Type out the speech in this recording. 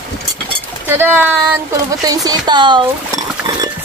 Tadan! Kulubot yung sitaw.